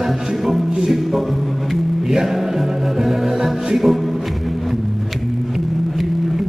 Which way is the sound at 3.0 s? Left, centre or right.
Centre.